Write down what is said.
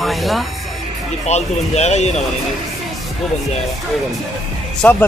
ये पालतू बन जाएगा, ये ना बनेंगे, वो बन जाएगा, वो बन जाएगा। सब।